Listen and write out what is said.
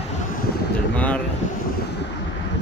Del mar.